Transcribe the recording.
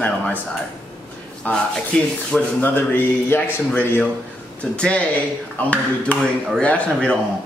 Night on my side. I came with another reaction video. Today, I'm gonna be doing a reaction video on